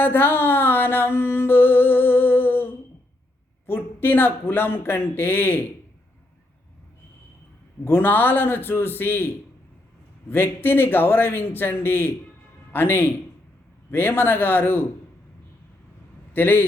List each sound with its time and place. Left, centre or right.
0.0 s a sound: left
3.7 s speech: left
7.9 s speech: left
16.3 s speech: left